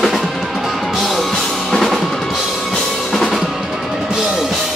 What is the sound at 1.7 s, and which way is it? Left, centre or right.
Music, centre.